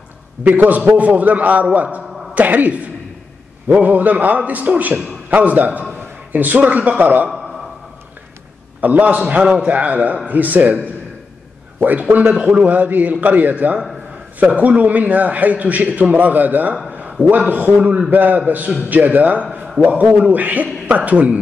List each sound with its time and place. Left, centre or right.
0.4 s a man's voice: right
5.9 s a man's voice: right
8.8 s a man's voice: right
12.4 s a man's voice: centre
12.6 s a man's voice: right